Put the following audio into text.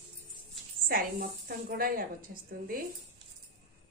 శారీ మొత్తం కూడా ఇలా వచ్చేస్తుంది.